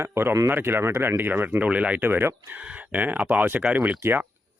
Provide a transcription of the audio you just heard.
ഒരു 1.5 കിലോമീറ്റർ 2 കിലോമീറ്ററിന്റെ ഉള്ളിലായിട്ട് വരും. അപ്പോൾ ആവശ്യക്കാർ വിളിക്കുക.